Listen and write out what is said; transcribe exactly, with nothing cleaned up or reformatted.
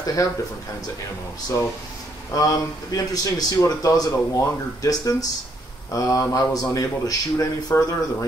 To have different kinds of ammo. So um, it'd be interesting to see what it does at a longer distance. Um, I was unable to shoot any further. The